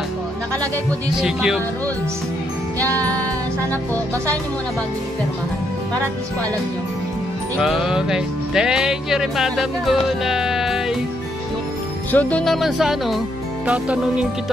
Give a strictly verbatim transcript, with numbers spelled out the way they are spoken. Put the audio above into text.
Po. Nakalagay po dito yung C-Cube. mga rules. Kaya sana po, basahin niyo muna bago niyo pirmahan. Para at least po alam niyo. Thank you. Okay. Thank you rin, Madam Gulay. So doon naman sa ano, tatanungin kita.